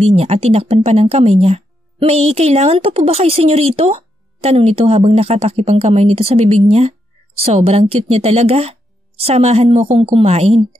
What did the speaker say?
Niya at tinakpan pa ng kamay niya. May kailangan pa po ba kayo, senyorito? Tanong nito habang nakatakip ang kamay nito sa bibig niya. Sobrang cute niya talaga. Samahan mo kong kumain.